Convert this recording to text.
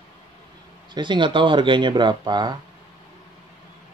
Saya sih nggak tahu harganya berapa.